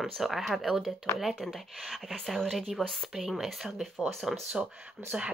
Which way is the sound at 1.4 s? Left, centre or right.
Centre.